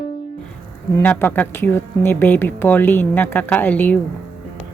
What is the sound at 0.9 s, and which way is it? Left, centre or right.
A woman's voice, centre.